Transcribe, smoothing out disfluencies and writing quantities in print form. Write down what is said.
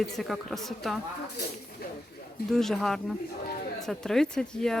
Дивіться, яка красота. Дуже гарно. Це 30 євро.